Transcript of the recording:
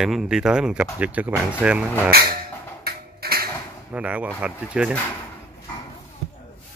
Mình đi tới mình cập nhật cho các bạn xem là nó đã hoàn thành chưa nhé.